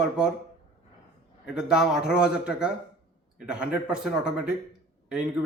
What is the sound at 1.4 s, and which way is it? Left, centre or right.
A man's voice, centre.